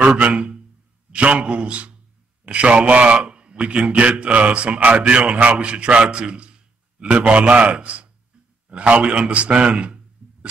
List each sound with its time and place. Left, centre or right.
0.2 s a man's voice: right